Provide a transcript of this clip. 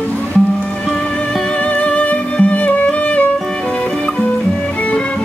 (no speech)